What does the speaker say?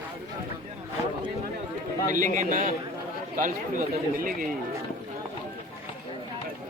Milling అయినా కాలు speed వస్తుంది మెల్లిగా.